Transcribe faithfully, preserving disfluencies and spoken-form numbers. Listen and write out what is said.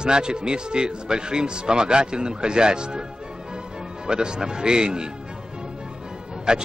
Значит, вместе с большим вспомогательным хозяйством, водоснабжением.